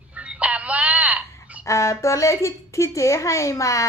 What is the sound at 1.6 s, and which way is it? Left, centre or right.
A woman's voice, left.